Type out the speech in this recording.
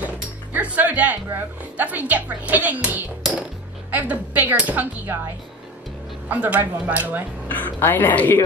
You're so dead, bro. That's what you get for hitting me. I have the bigger, chunky guy. I'm the red one, by the way. I know you.